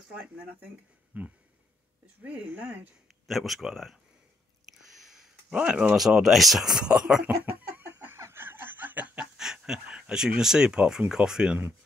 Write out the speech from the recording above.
Frightened then, I think. It's really loud. That was quite loud. Right, well, that's our day so far. As you can see, apart from coffee and